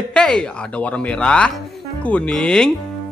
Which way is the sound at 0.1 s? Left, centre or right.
Centre.